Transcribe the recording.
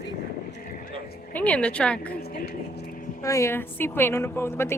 எங்கே இந்த track? Oh yeah, seaplane ஒன்று போகுது. பார்த்தீங்களா?